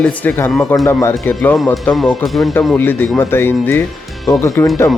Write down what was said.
District Hanamkonda మార్కెట్లో మొత్తం 1 క్వింటం ఉల్లి దిగుమతి అయింది. 1 క్వింటం.